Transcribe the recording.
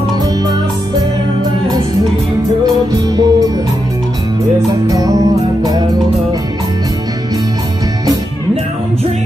My spare last week of the border, as I call that battle up. Now I'm drinking.